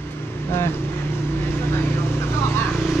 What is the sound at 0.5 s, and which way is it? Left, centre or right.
Vehicle, left.